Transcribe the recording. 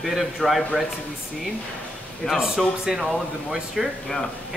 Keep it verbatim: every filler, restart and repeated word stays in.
Bit of dry bread to be seen. It No. just soaks in all of the moisture. Yeah.